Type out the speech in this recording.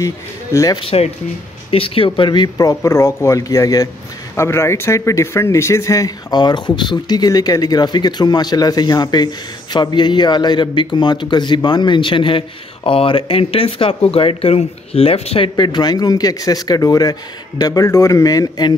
Left side की इसके ऊपर भी proper rock wall किया गया है। अब राइट साइड पे डिफरेंट निशेज़ हैं और ख़ूबसूरती के लिए कैलीग्राफी के थ्रू माशाल्लाह से यहाँ पे फ़बियई आला रब्बी कुमातु का ज़िबान मेंशन है। और एंट्रेंस का आपको गाइड करूँ, लेफ़्ट साइड पे ड्राइंग रूम के एक्सेस का डोर है, double door main.